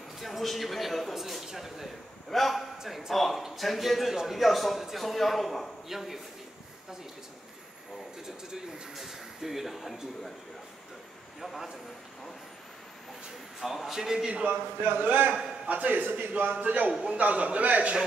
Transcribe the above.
呼吸配合动作，一下就累了。有没有？这样哦，沉肩这种一定要松，松腰肉嘛。一样可以稳定，但是也可以撑很久。哦，这就用筋在撑，就有点含住的感觉啊。对，你要把它整个然后往前。好，先练定桩，这样对不对？啊，这也是定桩，这叫武功大转，对不对？全。